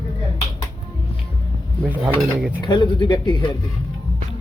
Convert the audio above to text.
বেশ ভালোই লেগেছে। খেলে যদি ব্যক্তি খেয়ে।